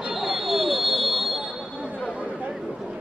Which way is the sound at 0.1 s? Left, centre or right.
Centre.